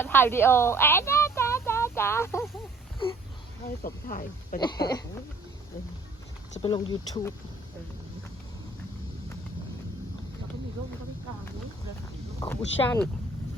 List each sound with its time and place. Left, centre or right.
0.0 s a woman's voice: centre
3.8 s speech: left
4.6 s speech: centre
6.6 s speech: centre
12.4 s speech: centre